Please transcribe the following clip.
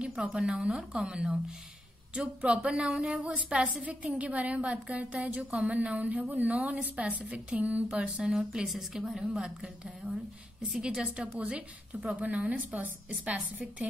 Proper noun और common noun. जो proper noun है वो स्पेसिफिक थिंग के बारे में बात करता है, जो कॉमन नाउन है वो non specific thing, person और प्लेसेस के बारे में बात करता है। और इसी के जस्ट अपोजिट जो प्रॉपर नाउन है स्पेसिफिक थिंग।